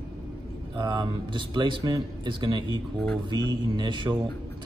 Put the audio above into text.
Displacement is going to equal V initial